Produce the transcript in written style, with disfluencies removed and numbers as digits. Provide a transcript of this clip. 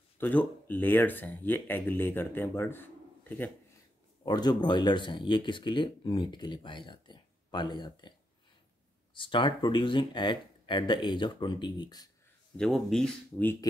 तो जो लेयर्स हैं ये एग ले करते हैं बर्ड्स, ठीक है, और जो ब्रॉयलर्स हैं ये किसके लिए, मीट के लिए पाए जाते हैं, पाले जाते हैं। Start producing egg at the age of 20 weeks, जब वो 20 वीक के।